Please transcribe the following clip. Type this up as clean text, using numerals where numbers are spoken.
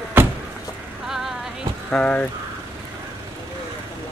Hi. Hi.